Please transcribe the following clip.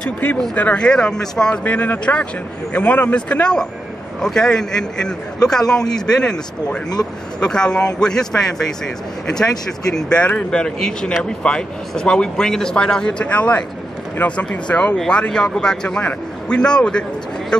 Two people that are ahead of him as far as being an attraction, and one of them is Canelo. Okay, and look how long he's been in the sport, and look how long what his fan base is. And Tank's just getting better and better each and every fight. That's why we're bringing this fight out here to LA. You know, some people say, oh, well, why did y'all go back to Atlanta? We know that